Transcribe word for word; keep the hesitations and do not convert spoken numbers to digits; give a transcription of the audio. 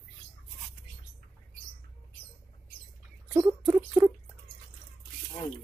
Surut, surut, surut.